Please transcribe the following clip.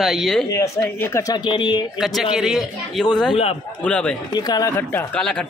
ये ऐसा है, ये कच्चा केरी है, कच्चा केरी है। ये कौन सा है? गुलाब। गुलाब है। ये काला खट्टा। काला खट्टा।